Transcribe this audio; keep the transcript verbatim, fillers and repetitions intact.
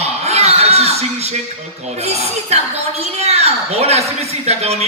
啊，还是新鲜可口的。是四十五年了。无啦，啥物四十五年？